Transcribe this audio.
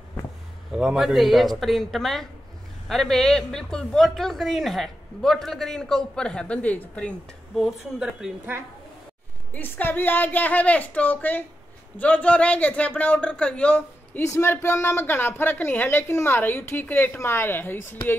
Rama green बंदेज print में। अरे बे बिल्कुल बोतल ग्रीन है, बोतल ग्रीन के ऊपर है बंदेज प्रिंट, बहुत सुंदर प्रिंट है। इसका भी आ गया है वे स्टॉक, जो जो रह गए थे अपने ऑर्डर करियो। इसमें प्योना में घना फर्क नहीं है, लेकिन मारा यू ठीक रेट में आ रहा है, इसलिए।